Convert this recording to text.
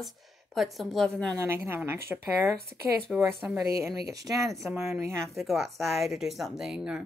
Put some gloves in there, and then I can have an extra pair. In case we were somebody and we get stranded somewhere and we have to go outside or do something or.